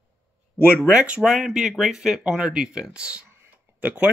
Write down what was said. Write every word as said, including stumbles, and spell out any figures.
Would Rex Ryan be a great fit on our defense? The question.